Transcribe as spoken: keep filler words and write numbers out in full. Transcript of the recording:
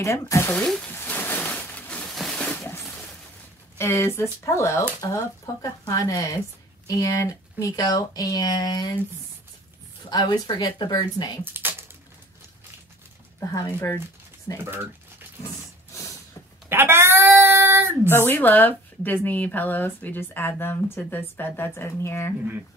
Item, I believe, yes, is this pillow of Pocahontas and Meeko, and I always forget the bird's name. The hummingbird's name. The bird. The birds! But we love Disney pillows. We just add them to this bed that's in here. Mm-hmm.